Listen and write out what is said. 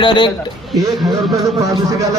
Direct. 1000 रुपयाचं पारितोषिक आलं.